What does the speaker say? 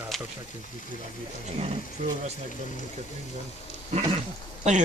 Csináltak nekünk itt világítást. Fölvesznek bennünket minden. Nagyon.